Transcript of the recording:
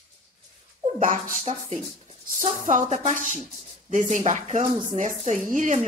O barco está feito, só falta partir. Desembarcamos nesta ilha, meu.